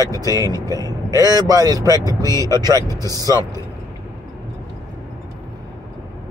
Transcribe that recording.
To anything. Everybody is practically attracted to something.